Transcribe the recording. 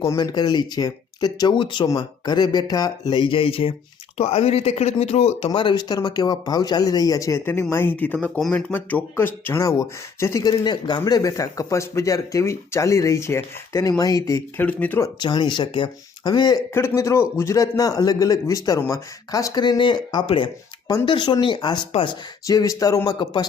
Comment કરેલી છે કે 1400માં ઘરે બેઠા લઈ જાય છે. તો આવી રીતે ખેડૂત મિત્રો, તમારા વિસ્તારમાં કેવા ભાવ ચાલી રહ્યા છે તેની માહિતી તમે કોમેન્ટમાં ચોક્કસ જણાવો, જેથી કરીને ગામડે બેઠા કપાસ બજાર કેવી ચાલી રહી છે તેની માહિતી ખેડૂત મિત્રો જાણી શકે. હવે ખેડૂત મિત્રો, ગુજરાતના અલગ અલગ વિસ્તારોમાં ખાસ કરીને આપણે 1500ની આસપાસ જે વિસ્તારોમાં કપાસ.